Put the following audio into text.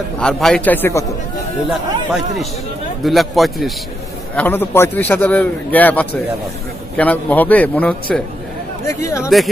আর ভাই চাইছে কত? 2,35,000। 2,35,000। এখনো তো 35,000-এর গ্যাপ আছে। কেন হবে মনে হচ্ছে? দেখি।